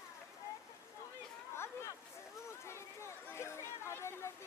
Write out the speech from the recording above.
Abi siz bunu TRT haberlerde.